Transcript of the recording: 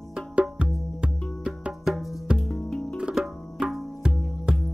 (no speech)